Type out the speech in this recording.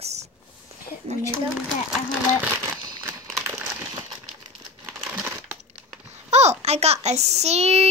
Okay, there you go. Okay, I hold it. Oh, I got a series.